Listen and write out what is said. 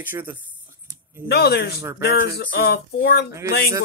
Picture the No, there's four languages.